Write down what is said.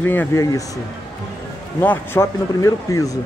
Venha ver isso. Norte Shop no primeiro piso.